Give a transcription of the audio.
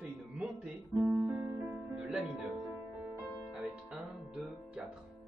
Fait une montée de La mineur avec 1, 2, 4.